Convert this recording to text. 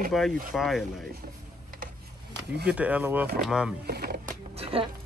Buy you fire, like you get the LOL from mommy.